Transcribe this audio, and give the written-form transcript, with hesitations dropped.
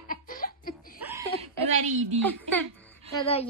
Cosa ridi? Cosa.